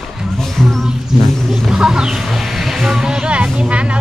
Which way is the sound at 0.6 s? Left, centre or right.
Centre.